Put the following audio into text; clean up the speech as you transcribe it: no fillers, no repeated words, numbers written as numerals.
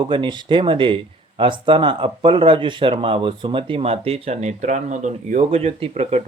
योगनिष्ठेमध्ये असताना अप्पलराजू शर्मा व सुमती मातेच्या नेत्रांमधून योगज्योती प्रकट.